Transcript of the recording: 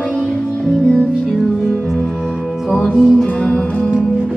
If you fall in love.